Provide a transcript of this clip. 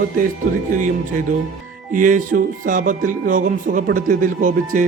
ദൈവത്തെ സ്തുതിക്കുകയും ചെയ്തു. യേശു സാബത്തിൽ രോഗം സുഖപ്പെടുത്തിയതിൽ കോപിച്ച്.